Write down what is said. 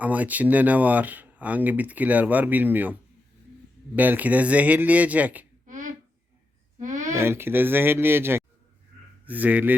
Ama içinde ne var? Hangi bitkiler var bilmiyorum. Belki de zehirleyecek. Belki de zehirleyecek. Zehirli.